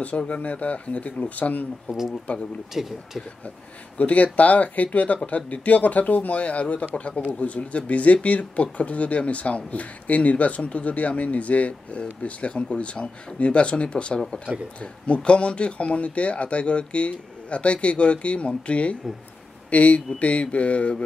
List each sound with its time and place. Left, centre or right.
0.0 s speech: left
2.7 s speech: centre
4.0 s speech: left